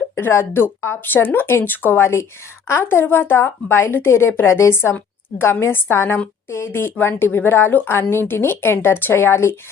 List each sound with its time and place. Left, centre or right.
0.2 s a woman's voice: left